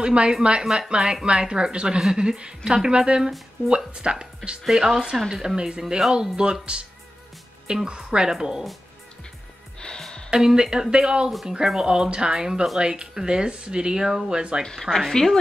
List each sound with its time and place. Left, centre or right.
0.0 s speech: right
4.6 s speech: centre
9.8 s music: centre
10.3 s speech: centre
14.9 s speech: centre